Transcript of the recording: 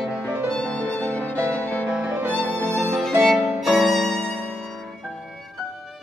(no speech)